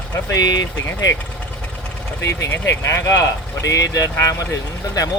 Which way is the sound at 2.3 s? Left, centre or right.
Left.